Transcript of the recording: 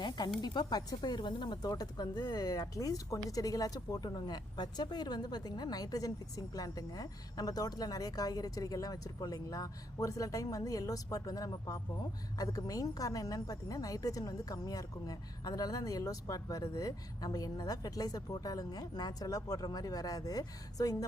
கண்டிப்பாக பச்சை பயிர் வந்து நம்ம தோட்டத்துக்கு வந்து அட்லீஸ்ட் கொஞ்சம் செடிகளாச்சும் போட்டணுங்க. பச்சை பயிர் வந்து பார்த்திங்கன்னா நைட்ரஜன் ஃபிக்ஸிங் பிளான்ட்டுங்க. நம்ம தோட்டத்தில் நிறைய காய்கறி செடிகள்லாம் வச்சுருப்போம் இல்லைங்களா? ஒரு சில டைம் வந்து எல்லோ ஸ்பாட் வந்து நம்ம பார்ப்போம். அதுக்கு மெயின் காரணம் என்னன்னு பார்த்தீங்கன்னா நைட்ரஜன் வந்து கம்மியாக இருக்குங்க. அதனால தான் அந்த எல்லோ ஸ்பாட் வருது. நம்ம என்னதான் ஃபெர்டிலைசர் போட்டாலுங்க நேச்சுரலாக போடுற மாதிரி வராது. ஸோ இந்த